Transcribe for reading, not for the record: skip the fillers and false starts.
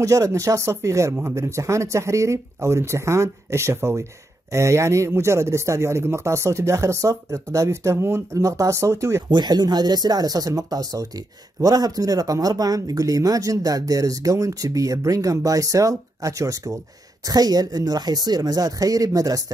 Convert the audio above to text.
مجرد نشاط صفي غير مهم بالامتحان التحريري أو الامتحان الشفوي. يعني مجرد الأستاذ يعلق المقطع الصوتي بداخل الصف، الطلاب يفتهمون المقطع الصوتي ويحلون هذه الأسئلة على أساس المقطع الصوتي. وراها بتمرين رقم 4 يقول لي: imagine that there is going to be a bring and buy sale at your school. تخيل انه راح يصير مزاد خيري بمدرستك.